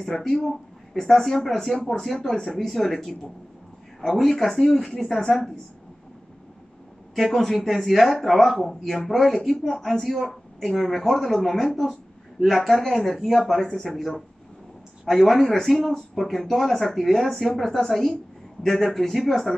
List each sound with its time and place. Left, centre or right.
0.0 s speech: centre
2.1 s speech: left
7.2 s a woman's voice: centre